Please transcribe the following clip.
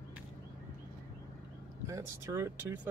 That's through it 2/3.